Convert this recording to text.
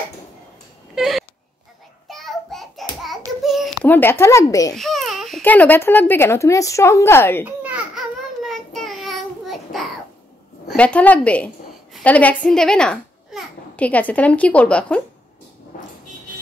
তোমার ব্যথা লাগবে? কেন ব্যথা লাগবে কেন? তুমি না স্ট্রং গার্ল। ব্যথা লাগবে? তাহলে ভ্যাকসিন দেবে না? ঠিক আছে, তাহলে আমি কি করবো এখন?